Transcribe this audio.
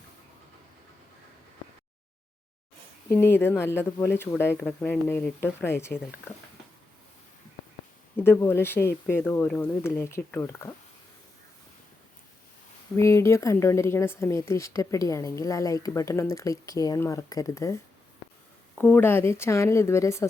ഇനി ഇത് നല്ലതുപോലെ ചൂടായി കിടക്കുന്ന എണ്ണയിലിട്ട് ഫ്രൈ ചെയ്തെടുക്കാം. ഇതുപോലെ ഷേപ്പ് ചെയ്ത് ഓരോന്നും ഇതിലേക്ക് ഇട്ട് കൊടുക്കാം. വീഡിയോ കണ്ടുകൊണ്ടിരിക്കുന്ന സമയത്ത് ഇഷ്ടപ്പെടുകയാണെങ്കിൽ ആ ലൈക്ക് ബട്ടൺ ഒന്ന് ക്ലിക്ക് ചെയ്യാൻ മറക്കരുത്. കൂടാതെ ചാനൽ ഇതുവരെ